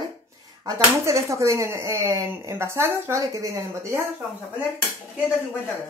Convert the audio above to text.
Altamuste de estos que vienen envasados, ¿vale? Que vienen embotellados, vamos a poner 150 gramos.